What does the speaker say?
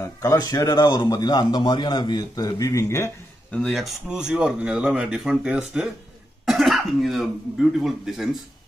Colour ஷேடடாக வரும் பார்த்தீங்களா, அந்த மாதிரியான வீவிங்கு இந்த எக்ஸ்க்ளூசிவாக இருக்குங்க. இதெல்லாம் டிஃப்ரெண்ட் டேஸ்ட்டு, இது பியூட்டிஃபுல் டிசைன்ஸ்.